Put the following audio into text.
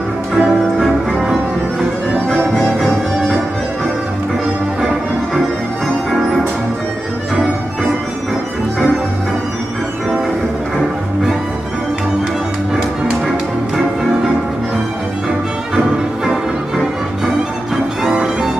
(no speech)